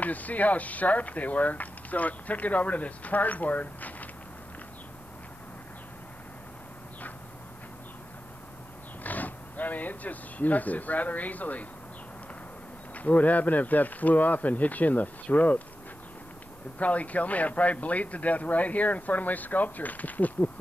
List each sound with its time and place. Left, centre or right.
0.0 s speech: left
9.0 s speech: left
12.9 s speech: left
16.7 s speech: left